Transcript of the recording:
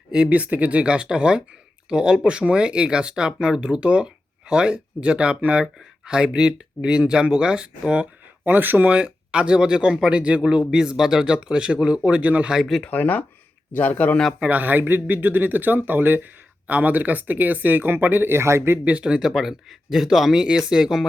এই বীজ থেকে যে গাছটা হয়, তো অল্প সময়ে এই গাছটা আপনার দ্রুত হয়, যেটা আপনার hybrid green jumbo গাছ। তো অনেক সময় আজে বাজে কোম্পানি যেগুলো বীজ বাজারজাত করে সেগুলো অরিজিনাল হাইব্রিড হয় না, যার কারণে আপনারা হাইব্রিড বীজ যদি নিতে চান তাহলে আমাদের কাছ থেকে এসিআই কোম্পানির এই হাইব্রিড বীজটা নিতে পারেন। যেহেতু আমি এসিআই কোম্পানি।